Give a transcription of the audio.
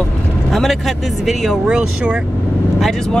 I'm gonna cut this video real short. I just want